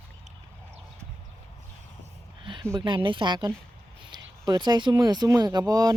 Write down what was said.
เบิกน้ำในสาก่อน เปิดใส่ซุมือซุมือกับบ่